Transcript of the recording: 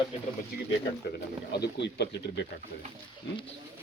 Litre ಮಜ್ಜಿಗೆ ಬೇಕಾಗ್ತದೆ ನಮಗೆ, ಅದಕ್ಕೂ 20 ಲೀಟರ್ ಬೇಕಾಗ್ತದೆ.